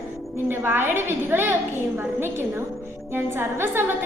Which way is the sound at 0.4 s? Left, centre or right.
Right.